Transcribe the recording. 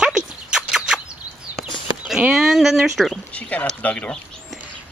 Happy. And then there's Strudel. She got out the doggy door.